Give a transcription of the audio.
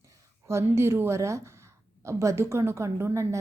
ಹೊಂದಿರುವರ ಬದುಕನ್ನು ಕಂಡು ನನ್ನ.